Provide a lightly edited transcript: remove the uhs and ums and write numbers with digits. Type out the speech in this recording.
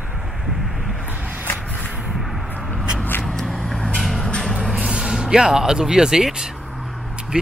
Ja, also wie ihr seht, wird